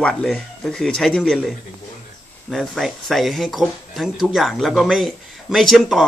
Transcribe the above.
วัติเลย ก็คือใช้ที่โรงเรียนเลย นะใส่ให้ครบทั้งทุกอย่างแล้วก็ไม่เชื่อมต่อ